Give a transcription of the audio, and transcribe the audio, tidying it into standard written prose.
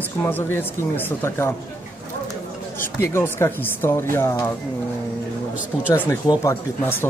Mazowieckim. Jest to taka szpiegowska historia. Współczesny chłopak, 15.